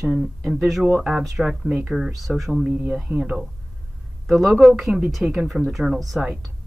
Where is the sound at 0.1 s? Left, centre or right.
Centre.